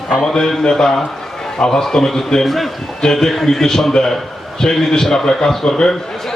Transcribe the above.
আমাদের নেতা আলহাজ তমিজউদ্দিন যে দিক নির্দেশন দেয় সেই নির্দেশন আপনারা কাজ করবেন।